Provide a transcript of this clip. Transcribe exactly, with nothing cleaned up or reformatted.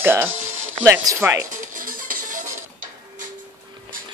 Let's fight.